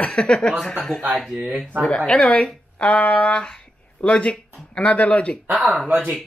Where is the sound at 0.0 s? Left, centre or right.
Left.